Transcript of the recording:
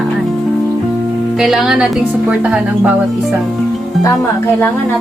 Kailangan nating suportahan ang bawat isa. Tama, kailangan.